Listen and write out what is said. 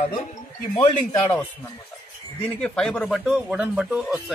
కాదు, ఈ మోల్డింగ్ తేడా వస్తుంది అనమాట. దీనికి ఫైబర్ బట్టు, వుడెన్ బట్టు వస్తాయి.